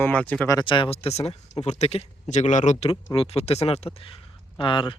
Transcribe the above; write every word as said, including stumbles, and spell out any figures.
Mulching পেপারের ছায়া পড়তেছে না উপর থেকে, যেগুলো রৌদ্র রোদ পড়তেছে না অর্থাৎ। আর।